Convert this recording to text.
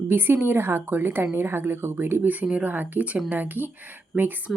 ಬಿಸಿ ನೀರು ಹಾಕ್ಕೊಳ್ಳಿ, ತಣ್ಣೀರು ಹಾಕ್ಲಿಕ್ಕೆ ಹೋಗಬೇಡಿ. ಬಿಸಿ ನೀರು ಹಾಕಿ ಚೆನ್ನಾಗಿ ಮಿಕ್ಸ್.